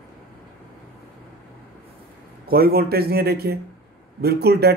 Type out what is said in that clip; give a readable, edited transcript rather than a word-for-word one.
कोई वोल्टेज नहीं है, देखिए बिल्कुल डेड।